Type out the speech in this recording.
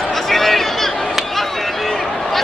Βασίλη!